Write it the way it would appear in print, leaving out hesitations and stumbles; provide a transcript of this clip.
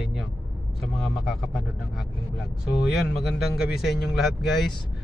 Inyo, sa mga makakapanood ng aking vlog. So yun, magandang gabi sa inyong lahat, guys.